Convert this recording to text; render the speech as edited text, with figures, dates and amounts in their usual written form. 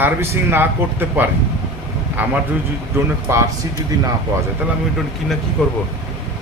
Servicing না করতে পারি, আমার যদি ড্রোনের পার্টসই যদি না পাওয়া যায়, তাহলে আমি ওই ড্রোন কিনা কী করবো?